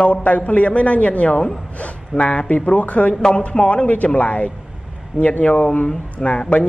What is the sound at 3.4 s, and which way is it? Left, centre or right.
A man's voice, left.